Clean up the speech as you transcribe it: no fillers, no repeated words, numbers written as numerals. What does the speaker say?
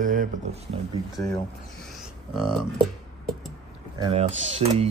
There, but that's no big deal. And our C.